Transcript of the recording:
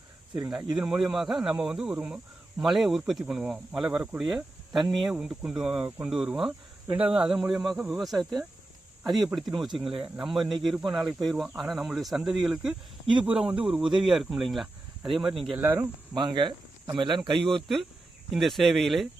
சரிங்களா? இதன் மூலியமாக நம்ம வந்து ஒரு மழையை உற்பத்தி பண்ணுவோம், மழை வரக்கூடிய தன்மையை கொண்டு வருவோம். ரெண்டாவது, அதன் மூலியமாக விவசாயத்தை அதிகப்படுத்திட்டு வச்சுங்களேன். நம்ம இன்றைக்கி இருப்போம், நாளைக்கு போயிடுவோம். ஆனால் நம்மளுடைய சந்ததிகளுக்கு இது பூரா வந்து ஒரு உதவியாக இருக்கும் இல்லைங்களா? அதே மாதிரி நீங்கள் எல்லோரும் வாங்க, நம்ம எல்லோரும் கைகோர்த்து இந்த சேவைகளை.